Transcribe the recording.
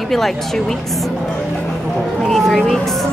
Maybe like 2 weeks, maybe 3 weeks.